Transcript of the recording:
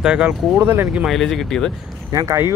ത്തേക്കാൾ കൂടുതൽ എനിക്ക് മൈലേജ് കിട്ടിയത് ഞാൻ കൈ.